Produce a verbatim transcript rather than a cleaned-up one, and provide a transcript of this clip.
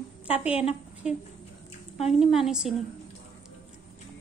Tapi enak sih. Oh, ini manis ini.